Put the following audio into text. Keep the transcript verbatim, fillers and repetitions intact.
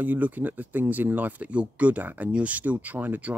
You looking at the things in life that you're good at and you're still trying to drive?